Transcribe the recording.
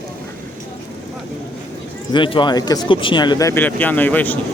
Зверніть увагу, яке скупчення людей біля п'яної вишні.